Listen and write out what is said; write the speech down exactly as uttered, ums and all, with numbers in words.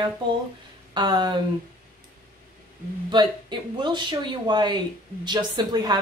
Um, but it will show you why just simply having